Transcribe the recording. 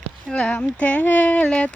Lam the le.